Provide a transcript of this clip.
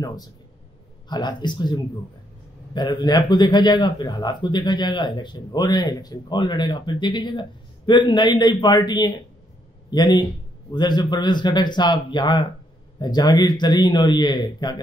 ना हो सके। हालात इस किस्म के हो गए। पहले तो नैब को देखा जाएगा, फिर हालात को देखा जाएगा, इलेक्शन हो रहे हैं, इलेक्शन कौन लड़ेगा, फिर देखा जाएगा। फिर नई नई पार्टी हैं, यानी उधर से परवेज खटक साहब, यहाँ जहांगीर तरीन और ये क्या।